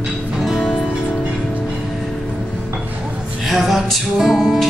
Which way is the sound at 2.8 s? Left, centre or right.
Right.